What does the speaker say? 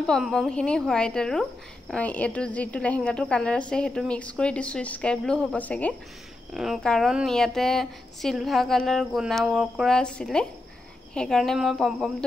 পমপমখিনি white আৰু এইটো যিটো লেহেংগাটোৰ কালাৰ আছে সেইটো মিক্স কৰি দিছোঁ, স্কাই ব্লু হ'ব চাগে, কাৰণ ইয়াতে চিলভাৰ কালাৰ গুণা ৱৰ্ক কৰা আছিলে, সেইকাৰণে মই পমপমটো।